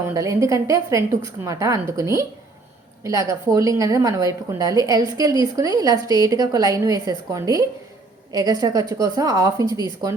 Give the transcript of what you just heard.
ఉండాలి, ఎందుకంటే front hooks అన్నమాట. అందుకుని ఇలాగ ఫోల్డింగ్ అనేది మన వైపుకు ఉండాలి. ఎల్ స్కేల్ తీసుకుని ఇలా స్ట్రైట్గా ఒక లైన్ వేసేసుకోండి. ఎగస్ట్రా ఖర్చు కోసం హాఫ్ ఇంచ్ తీసుకోండి.